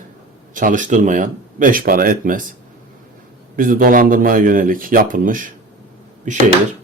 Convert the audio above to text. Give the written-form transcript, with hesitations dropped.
Çalıştırmayan, beş para etmez. Bizi dolandırmaya yönelik yapılmış bir şeydir.